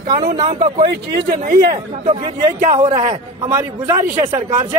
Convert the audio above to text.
कानून नाम का कोई चीज नहीं है तो फिर ये क्या हो रहा है? हमारी गुजारिश है सरकार से।